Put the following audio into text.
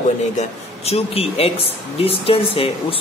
बनेगा। चूंकि x distance है उस।